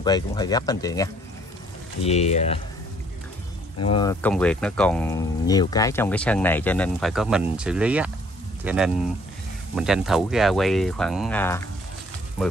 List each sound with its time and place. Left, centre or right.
0.0 s speech: centre
3.9 s speech: centre